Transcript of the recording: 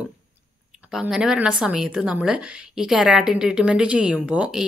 അപ്പം അങ്ങനെ വരുന്ന സമയത്ത് നമ്മൾ ഈ കെരാറ്റിൻ ട്രീറ്റ്മെൻറ്റ് ചെയ്യുമ്പോൾ ഈ